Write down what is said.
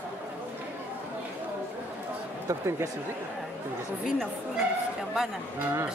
Ataoko teny gasy amizay ka. Teny gasy. Oviana folo ny fikambanana?